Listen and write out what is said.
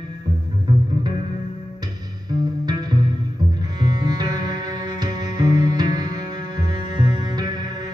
(no speech)